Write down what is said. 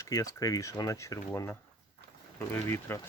Яскравіша, вона червона. Вітра.